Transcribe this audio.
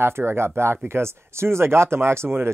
after I got back, because as soon as I got them, I actually wanted to